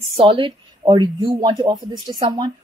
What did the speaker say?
Solid, or you want to offer this to someone,